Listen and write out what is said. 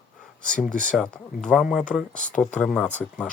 72 метри, 113 на.